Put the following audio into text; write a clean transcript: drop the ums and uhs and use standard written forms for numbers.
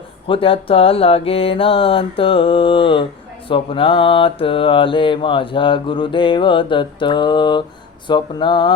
हो त्याचा लागेना अंत. स्वप्नात आले माझ्या गुरुदेव दत्त, स्वप्नात.